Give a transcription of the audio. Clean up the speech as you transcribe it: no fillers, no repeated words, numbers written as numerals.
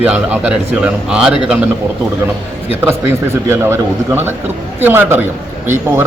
ആൾക്കാരെ അടിച്ചു കളയണം, ആരൊക്കെ കണ്ടന്റ് പുറത്തു കൊടുക്കണം, എത്ര സ്ക്രീൻ സ്പേസ് കിട്ടിയാലും അവരെ ഒതുക്കണം, അങ്ങനെ കൃത്യമായിട്ടറിയാം. ഇപ്പോൾ.